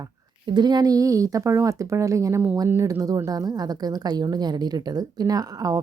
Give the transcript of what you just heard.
ഇതിൽ ഞാൻ ഈ ഈത്തപ്പഴവും അത്തിപ്പഴവും ഇങ്ങനെ മൂവന്നെ ഇടുന്നത് കൊണ്ടാണ് അതൊക്കെ ഒന്ന് കൈ കൊണ്ട് ഞെരടിയിട്ടിട്ടത്. പിന്നെ.